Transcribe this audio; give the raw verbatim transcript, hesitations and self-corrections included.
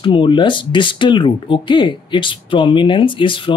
Molar's distal root. Okay, its prominence is from.